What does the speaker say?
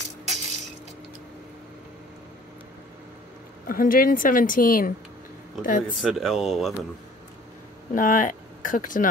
117. Looks like it said L11. Not cooked enough.